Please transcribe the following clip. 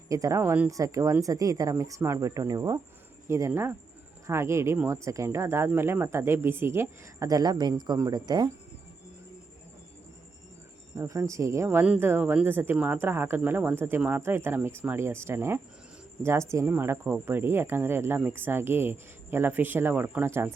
ಈ ಥರ ಒಂದು ಸತಿ ಈ ಥರ ಮಿಕ್ಸ್ ಮಾಡಿಬಿಟ್ಟು ನೀವು ಇದನ್ನು ಹಾಗೆ ಇಡಿ 30 ಸೆಕೆಂಡು. ಅದಾದಮೇಲೆ ಮತ್ತು ಅದೇ ಬಿಸಿಗೆ ಅದೆಲ್ಲ ಬೆಂದ್ಕೊಂಬಿಡುತ್ತೆ ಫ್ರೆಂಡ್ಸ್. ಹೀಗೆ ಒಂದು ಒಂದು ಸತಿ ಮಾತ್ರ ಹಾಕಿದ್ಮೇಲೆ ಒಂದು ಸತಿ ಮಾತ್ರ ಈ ಥರ ಮಿಕ್ಸ್ ಮಾಡಿ ಅಷ್ಟೇ, ಜಾಸ್ತಿ ಏನು ಮಾಡೋಕ್ಕೆ ಹೋಗಬೇಡಿ. ಯಾಕಂದರೆ ಎಲ್ಲ ಮಿಕ್ಸಾಗಿ ಎಲ್ಲ ಫಿಶ್ ಎಲ್ಲ ಒಡ್ಕೊಳೋ ಚಾನ್ಸ್.